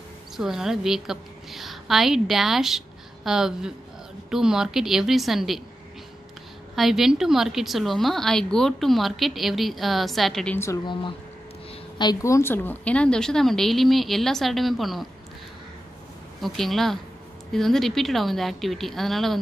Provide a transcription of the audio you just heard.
So அதனால் wake up. I dash to market every Sunday. I went to market சொல்லுவோமா, I go to market every சாட்டர்டேன்னு சொல்லுவோமா? ஐ கோன்னு சொல்லுவோம். ஏன்னா இந்த விஷயத்தை நம்ம டெய்லியுமே எல்லா சாட்டர்டேயுமே பண்ணுவோம். ஓகேங்களா? இது வந்து ரிப்பீட்டட் ஆகும் இந்த ஆக்டிவிட்டி. அதனால் வந்து.